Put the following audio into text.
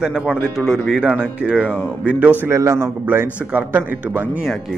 തന്നെ പണിതിട്ടുള്ള ഒരു വീടാണ്. വിൻഡോസിലെല്ലാം നമുക്ക് ബ്ലൈൻഡ്സ് കർട്ടൻ ഇട്ട് ഭംഗിയാക്കി.